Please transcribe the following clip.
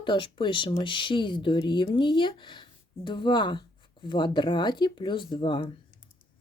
Тож пишемо 6 дорівнює 2 в квадраті плюс 2.